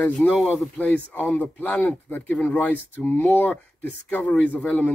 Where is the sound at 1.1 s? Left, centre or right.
Left.